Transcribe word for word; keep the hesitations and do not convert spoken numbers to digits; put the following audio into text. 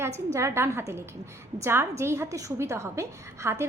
আছেন যারা ডান হাতে লেখেন। যার যেই হাতে সুবিধা হবে হাতের।